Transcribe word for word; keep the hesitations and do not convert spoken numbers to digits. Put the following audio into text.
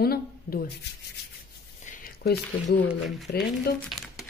Uno, due. Questo due lo prendo.